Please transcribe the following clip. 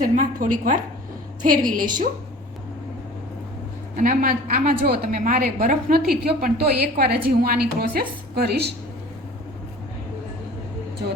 થોડીક વાર ફેરવી લઈશું. અને આમાં જો તમે, મારે બરફ નથી થયો, પણ તો એકવાર હજી હું આની પ્રોસેસ કરીશ. જો.